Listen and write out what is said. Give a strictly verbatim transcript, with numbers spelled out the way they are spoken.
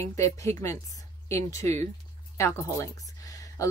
Their pigments into alcohol inks. A